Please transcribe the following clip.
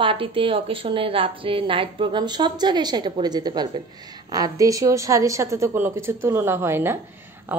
পার্টিতে, অকেশনে, রাত্রে, নাইট প্রোগ্রাম সব জায়গায় শাড়িটা পরে যেতে পারবেন। আর দেশীয় শাড়ির সাথে তো কোনো কিছু তুলনা হয় না।